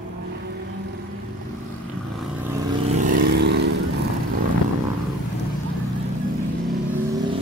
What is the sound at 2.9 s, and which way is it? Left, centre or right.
Vehicle, right.